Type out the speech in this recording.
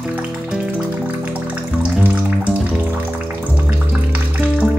(no speech)